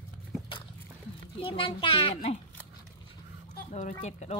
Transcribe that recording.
ជីដូរសជាតិនេះ ដូររសជាតិក៏ដ